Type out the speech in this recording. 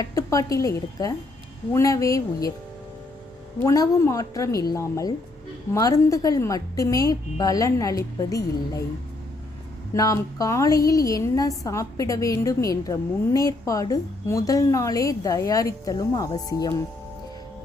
கட்டுப்பாட்டில் இருக்க உணவே உயிர். உணவு மாற்றம் இல்லாமல் மருந்துகள் மட்டுமே பலன் அளிப்பது இல்லை. நாம் காலையில் என்ன சாப்பிட வேண்டும் என்ற முன்னேற்பாடு முதல் நாளே தயாரித்தலும் அவசியம்.